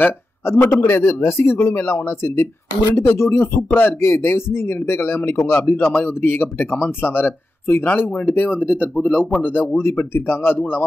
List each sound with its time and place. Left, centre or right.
0.5 s speech: left
3.3 s speech: left